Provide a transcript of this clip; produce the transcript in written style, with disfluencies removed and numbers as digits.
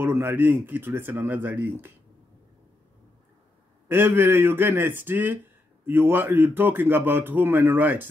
Na link, tuleese another link. Every eugenist, you talking about human rights.